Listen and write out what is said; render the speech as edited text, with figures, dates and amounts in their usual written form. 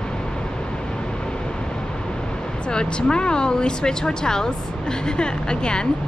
So tomorrow we switch hotels again.